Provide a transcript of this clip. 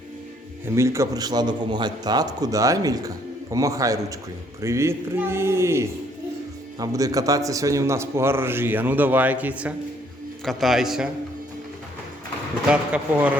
Емілька прийшла допомагати татку, да, Емілька? Помахай ручкою. Привіт, привіт. А буде кататися сьогодні в нас по гаражі. А ну давай, киця, катайся. У татка по гаражі.